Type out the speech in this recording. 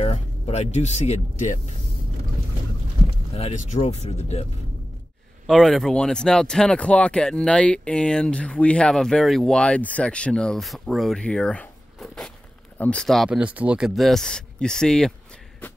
But I do see a dip, and I just drove through the dip. All right, everyone, it's now 10 o'clock at night, and we have a very wide section of road here. I'm stopping just to look at this. You see,